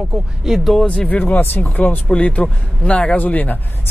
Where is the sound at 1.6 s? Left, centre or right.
Left.